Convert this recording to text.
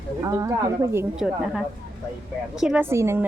อ๋อ มีผู้หญิงจุดนะคะ คิดว่า 411